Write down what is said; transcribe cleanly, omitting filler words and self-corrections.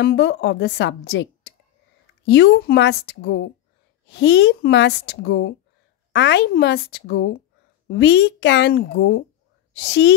Number of the subject. You must go. He must go. I must go. We can go. She